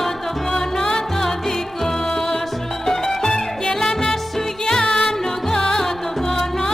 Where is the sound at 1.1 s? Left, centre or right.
Centre.